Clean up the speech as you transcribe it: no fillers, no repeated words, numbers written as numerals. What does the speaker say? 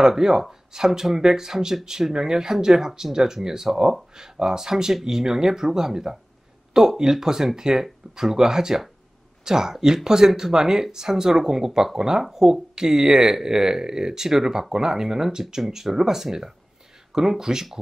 우리나라도요, 3,137명의 현재 확진자 중에서 32명에 불과합니다. 또 1%에 불과하죠. 자, 1%만이 산소를 공급받거나 호흡기에 치료를 받거나 아니면은 집중 치료를 받습니다. 그럼